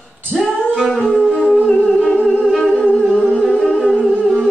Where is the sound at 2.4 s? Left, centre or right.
Centre.